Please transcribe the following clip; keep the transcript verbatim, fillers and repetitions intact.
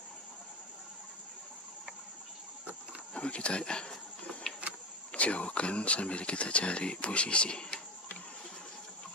Coba kita jauhkan sambil kita cari posisi.